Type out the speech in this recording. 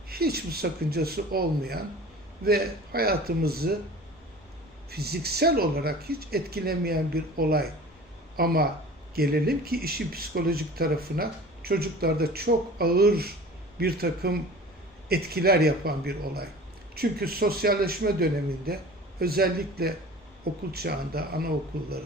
Hiçbir sakıncası olmayan ve hayatımızı fiziksel olarak hiç etkilemeyen bir olay. Ama gelelim ki işin psikolojik tarafına, çocuklarda çok ağır bir takım etkiler yapan bir olay. Çünkü sosyalleşme döneminde özellikle okul çağında, anaokulları,